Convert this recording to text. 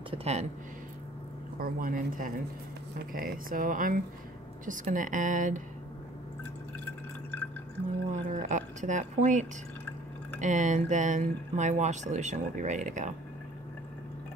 To 10 or 1 in 10. Okay, so I'm just going to add my water up to that point, and then my wash solution will be ready to go.